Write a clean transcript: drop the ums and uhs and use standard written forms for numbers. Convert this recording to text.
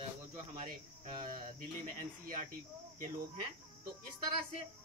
वो जो हमारे दिल्ली में NCERT के लोग हैं। तो इस तरह से।